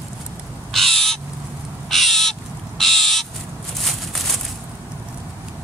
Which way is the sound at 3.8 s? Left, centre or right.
Centre.